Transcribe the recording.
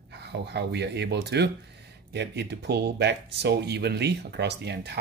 How we are able to get it to pull back so evenly across the entire.